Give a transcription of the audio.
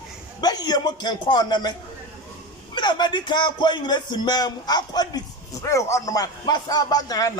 Bɛyie mu kenkɔn ne me. Me na madi kan akɔ Engiresi man mu akɔ di spray hɔnom a masan aba Ghana.